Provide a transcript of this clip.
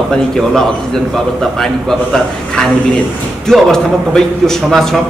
पनि के होला, अक्सिजनको अवस्था, पानीको अवस्था, खानेपिने त्यो अवस्थामा तपाईँ त्यो समाजसँग।